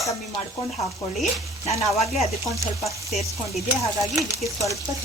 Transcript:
ಕಮ್ಮಿ ಮಾಡ್ಕೊಂಡು ಹಾಕ್ಕೊಳ್ಳಿ. ನಾನು ಆವಾಗಲೇ ಅದಕ್ಕೊಂದು ಸ್ವಲ್ಪ ಸೇರಿಸ್ಕೊಂಡಿದ್ದೆ, ಹಾಗಾಗಿ ಇದಕ್ಕೆ ಸ್ವಲ್ಪ.